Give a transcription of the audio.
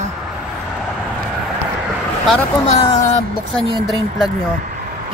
Para po mabuksan nyo yung drain plug nyo,